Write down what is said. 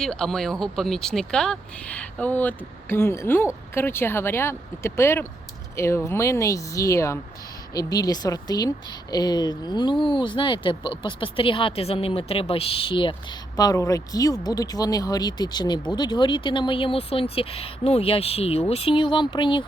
А моєго помічника. От. Ну, коротше говоря, тепер в мене є білі сорти. Ну, знаєте, поспостерігати за ними треба ще пару років, будуть вони горіти чи не будуть горіти на моєму сонці. Ну, я ще й осінню вам про них.